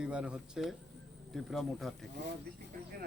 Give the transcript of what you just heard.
পরিবার হচ্ছে তিপ্রা মোথা থেকে।